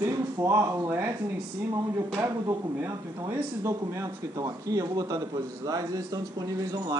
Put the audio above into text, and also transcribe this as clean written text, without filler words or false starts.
Tem um let lá em cima onde eu pego o documento. Então esses documentos que estão aqui, eu vou botar depois os slides, eles estão disponíveis online.